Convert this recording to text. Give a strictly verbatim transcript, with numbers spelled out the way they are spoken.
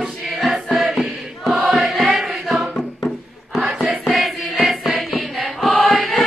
Și răsărit, oile lui Domn, aceste zile senine, oile.